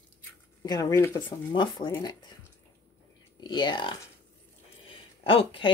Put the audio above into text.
Gotta really put some muscle in it. Yeah. Okay.